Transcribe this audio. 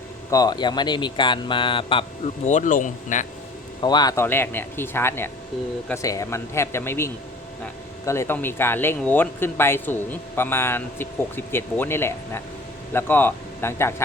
ก็ยังไม่ได้มีการมาปรับโวลต์ลงนะ เพราะว่าตอนแรกเนี่ยที่ชาร์จเนี่ยคือกระแสมันแทบจะไม่วิ่งนะก็เลยต้องมีการเร่งโวลต์ขึ้นไปสูงประมาณ 16-17 โวลต์นี่แหละนะ แล้วก็หลังจากชาร์จ